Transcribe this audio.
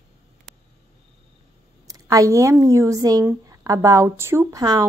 I am using about 2 pounds.